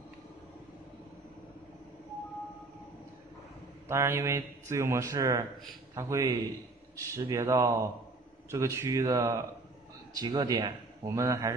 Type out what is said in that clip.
当然，因为自由模式它会识别到这个区域的几个点，我们还是。